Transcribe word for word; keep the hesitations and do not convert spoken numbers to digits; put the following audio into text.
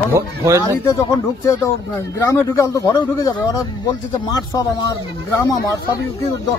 বাড়িতে যখন ঢুকছে তো গ্রামে ঢুকে তো ঘরেও ঢুকে যাবে। ওরা বলছে যে মাঠ সব আমার, গ্রাম আমার, সবই কি।